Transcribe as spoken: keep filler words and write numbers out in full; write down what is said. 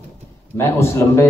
मैं उस लंबे।